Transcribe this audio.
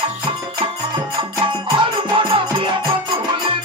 ఆరు.